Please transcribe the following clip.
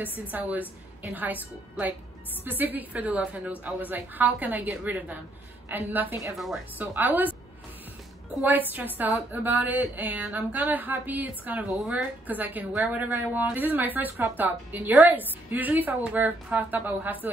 Since I was in high school, like specifically for the love handles, I was like, how can I get rid of them? And nothing ever worked. So I was quite stressed out about it, and I'm kind of happy it's kind of over because I can wear whatever I want. This is my first crop top in years. Usually if I will wear a crop top, I will have to